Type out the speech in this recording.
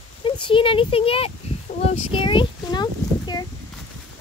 Haven't seen anything yet. A little scary, you know, here.